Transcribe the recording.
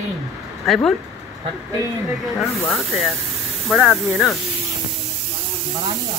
IPhone 13। क्या बात है यार, बड़ा आदमी है ना। बड़ा नहीं।